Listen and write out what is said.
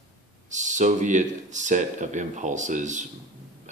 Soviet set of impulses.